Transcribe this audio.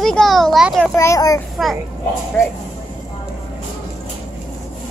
We go left or right or front? Right.